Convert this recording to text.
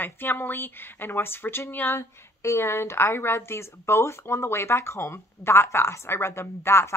My family in West Virginia, and I read these both on the way back home that fast. I read them that fast.